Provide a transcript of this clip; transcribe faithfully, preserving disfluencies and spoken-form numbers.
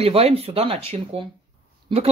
Вливаем сюда начинку.